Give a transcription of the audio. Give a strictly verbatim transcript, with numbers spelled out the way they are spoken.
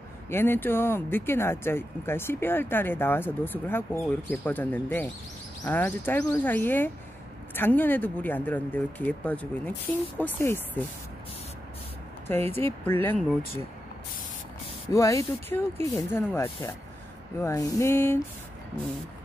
얘는 좀 늦게 나왔죠. 그러니까 십이월 달에 나와서 노숙을 하고 이렇게 예뻐졌는데 아주 짧은 사이에 작년에도 물이 안 들었는데 이렇게 예뻐지고 있는 킹 코세이스. 저희 집 블랙 로즈. 요 아이도 키우기 괜찮은 것 같아요. 요 아이는 음,